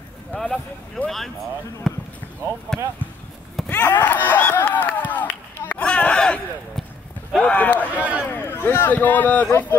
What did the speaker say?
Ja, lass ihn. Rauf, komm her. Gut gemacht. Richtig, Ole, richtig.